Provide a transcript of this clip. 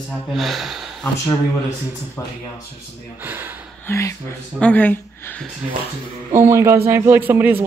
Happened. I'm sure we would have seen somebody else or something out there. All right. So we're just gonna continue watching the movie. Oh my gosh, I feel like somebody's